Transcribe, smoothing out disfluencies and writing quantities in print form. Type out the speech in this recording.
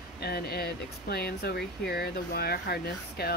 And it explains over here the wire hardness scale.